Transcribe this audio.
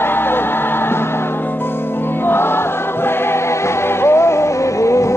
Oh.